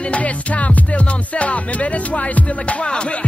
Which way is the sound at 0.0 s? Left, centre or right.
Left.